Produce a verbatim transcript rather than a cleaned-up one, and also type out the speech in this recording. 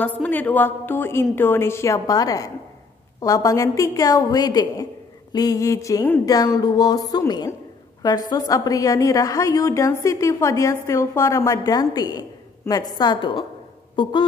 Menit waktu Indonesia Barat. Lapangan tiga W D, Li Yijing dan Luo Sumin versus Apriyani Rahayu dan Siti Fadia Silva Ramadhanti. Match satu, pukul.